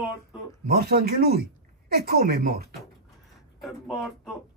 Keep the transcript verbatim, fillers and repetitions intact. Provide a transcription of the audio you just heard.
Morto. Morto anche lui. E come è morto? È morto.